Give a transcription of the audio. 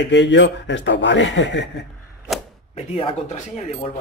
Pequeño, esto, ¿vale? Metida la contraseña y le vuelvo.